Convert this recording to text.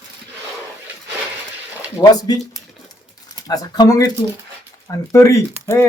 वास बी असा खमंग येतो आणि तरी हे.